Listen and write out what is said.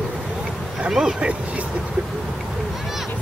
I'm moving.